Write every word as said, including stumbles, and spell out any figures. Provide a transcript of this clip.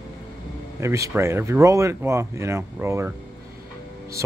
If you spray it. If you roll it, well, you know, roller.